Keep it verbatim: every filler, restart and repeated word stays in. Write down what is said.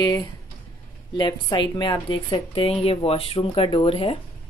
ये left side में आप देख सकते हैं ये वॉशरूम का डोर है।